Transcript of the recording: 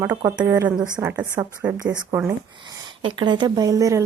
కొత్తగా ఎవరైనా చూస్తున్నట్టు సబ్స్క్రైబ్ చేసుకోండి. ఎక్కడైతే బయలుదేరి.